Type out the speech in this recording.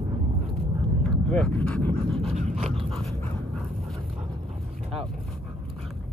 Come here. Out.